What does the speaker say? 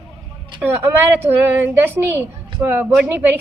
અમારા ધોરણ 10ની બોર્ડની પરીક્ષા.